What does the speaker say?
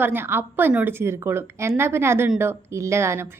പറഞ്ഞാൽ അപ്പം എന്നോട് ചീറിക്കോളും. എന്നാൽ പിന്നെ അതുണ്ടോ? ഇല്ല താനും.